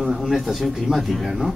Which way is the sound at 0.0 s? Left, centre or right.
Centre.